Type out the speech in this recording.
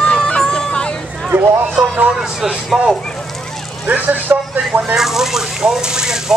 You'll also notice the smoke. This is something when their room was totally involved.